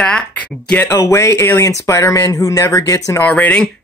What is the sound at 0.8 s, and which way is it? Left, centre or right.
Speech, left.